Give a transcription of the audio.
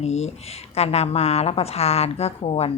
นี้ การนำมารับประทานก็ควร